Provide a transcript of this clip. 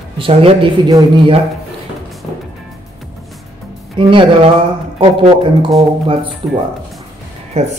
Bisa lihat di video ini ya. Ini adalah Oppo Enco Buds 2.